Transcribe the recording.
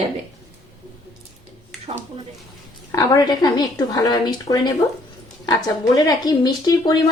যাবে সম্পূর্ণ। আবার এটাকে আমি একটু ভালোভাবে মিক্সড করে নেব। আচ্ছা, বলে রাখি, মিষ্টির পরিমাণ।